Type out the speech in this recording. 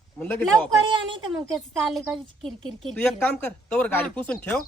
मग लगेच जाऊ आपण. लवकर या, नाही तर मग त्याचं चालले कधीच किरकिर किरकिर. तू एक काम कर, तवर गाडी पुसून ठेव.